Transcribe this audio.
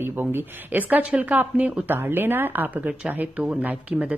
होंगी। इसका छिलका आपने उतार लेना है। आप अगर चाहे तो नाइफ की मदद।